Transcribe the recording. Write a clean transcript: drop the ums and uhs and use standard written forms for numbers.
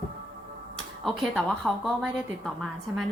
โอเค แต่ว่าเขาก็ไม่ได้ติดต่อมาใช่ไหม